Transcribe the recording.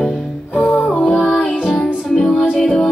우와 이젠 선명하지도.